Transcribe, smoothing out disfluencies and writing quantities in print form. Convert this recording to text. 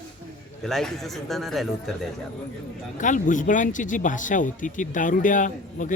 ते लायकीचं सुद्धा नाही राहिलं उत्तर द्यायचे आता. काल भुजबळांची जी भाषा होती ती दारुड्या वगैरे.